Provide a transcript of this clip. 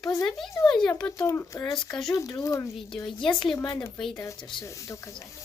Позавідувати, а потім розкажу в другому відео, якщо в мене вийде це все доказати.